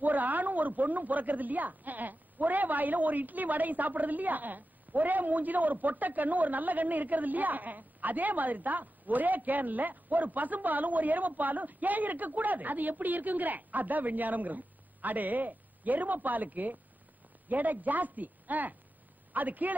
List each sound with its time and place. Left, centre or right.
0.0 s speech: right